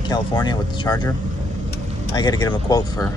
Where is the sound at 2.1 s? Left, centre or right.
Centre.